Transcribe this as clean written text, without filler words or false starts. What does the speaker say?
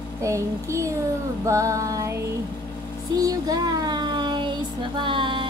Thank you. Bye. See you guys. Bye-bye.